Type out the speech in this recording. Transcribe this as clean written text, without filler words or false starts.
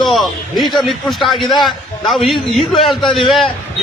ನೀಚ ನಿಕೃಷ್ಟ ಆಗಿದೆ. ನಾವು ಈಗಲೂ ಹೇಳ್ತಾ ಇದೀವಿ.